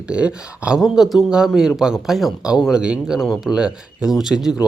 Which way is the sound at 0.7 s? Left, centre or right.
Centre.